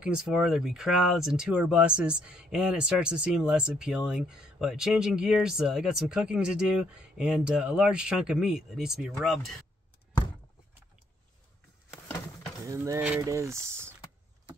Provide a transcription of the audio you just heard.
For. There'd be crowds and tour buses, and it starts to seem less appealing. But changing gears, I got some cooking to do and a large chunk of meat that needs to be rubbed. And there it is.